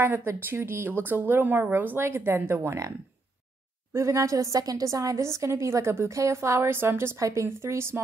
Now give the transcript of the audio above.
I find that the 2D looks a little more rose-like than the 1M. Moving on to the second design, this is going to be like a bouquet of flowers, so I'm just piping three small